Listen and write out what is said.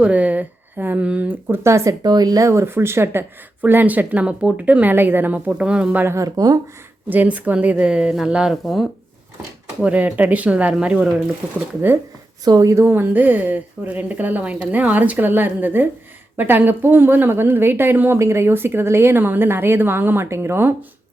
ஒரு குர்தா செட்டோ இல்லை ஒரு full shirt, full hand shirt நம்ம போட்டுட்டு மேலே இதை நம்ம போட்டோம்னா ரொம்ப அழகாக இருக்கும். ஜென்ஸ்க்கு வந்து இது நல்லாயிருக்கும். ஒரு ட்ரெடிஷ்னல் வேர் மாதிரி ஒரு லுக்கு கொடுக்குது. ஸோ இதுவும் வந்து ஒரு ரெண்டு கலரில் வாங்கிட்டு வந்தேன். ஆரஞ்சு கலர்லாம் இருந்தது. பட் அங்கே போகும்போது நமக்கு வந்து வெயிட் ஆகிடுமோ அப்படிங்கிற யோசிக்கிறதுலையே நம்ம வந்து நிறைய இது வாங்க மாட்டேங்கிறோம்.